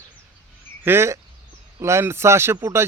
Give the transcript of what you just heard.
हे लाईन 600 फुटाची.